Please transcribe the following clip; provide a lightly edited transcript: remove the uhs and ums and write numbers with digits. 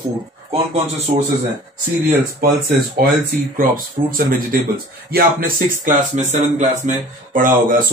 Food कौन कौन से सोर्सेज हैं? Cereals, pulses, oil seed crops, fruits and vegetables. ये आपने 6th class में, 7th class में पढ़ा होगा।